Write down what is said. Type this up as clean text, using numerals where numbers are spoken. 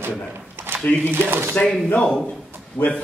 In there. So you can get the same note with